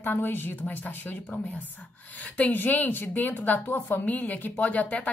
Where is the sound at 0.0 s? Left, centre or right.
Left.